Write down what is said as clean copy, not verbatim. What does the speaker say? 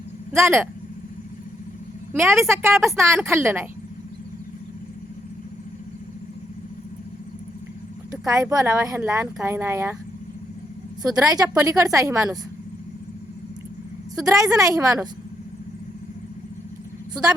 झालं. मी आम्ही सकाळपासून आण खाल्लं नाही. कुठं काय बोलावा ह्यांना आणि काय नाही या. सुधरायच्या पलीकडचा ही माणूस, सुधरायचं नाही ही माणूस सुद्धा.